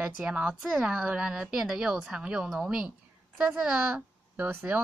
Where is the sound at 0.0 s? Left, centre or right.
Centre.